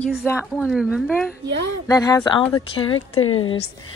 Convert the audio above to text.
Use that one, remember? Yeah. That has all the characters.